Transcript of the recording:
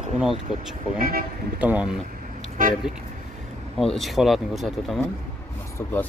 16 kod chiqib qolgan. Bu tomonni berdik. Hozir ichki holatini ko'rsatib o'taman. Stop.